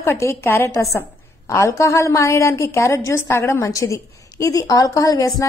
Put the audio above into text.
ఒకటి క్యారెట్ రసం. Alcohol మానేయడానికి carrot juice తాగడం మంచిది. ఇది ఆల్కహాల్ వ్యసనాన్ని